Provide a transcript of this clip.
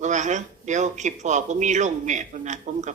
ก็ว่าเฮ้ยเดี๋ยวคลิปพ่อบ่มีลงแม่เพิ่นนะผมก็